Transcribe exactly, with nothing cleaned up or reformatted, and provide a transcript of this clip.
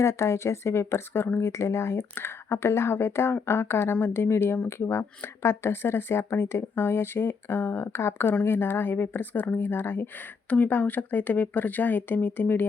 रताळ्याचे असे वेपर्स करून घेतलेले आहेत. आपल्याला हव्या त्या आकारामध्ये मीडियम किंवा पातळसर असे आपण इथे याचे काप करून घेणार आहे, वेपर्स करून घेणार आहे. तुम्ही पाहू शकता इथे वेपर जे आहे ते मी इथे मीडियम.